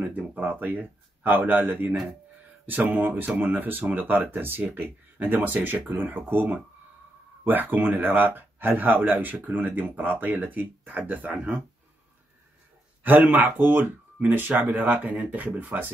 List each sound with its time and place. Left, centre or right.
0.3 s speech: right
13.0 s speech: right